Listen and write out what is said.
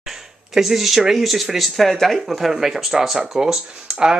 Okay, so this is Sheree, who's just finished the third day on the Permanent Makeup Startup course.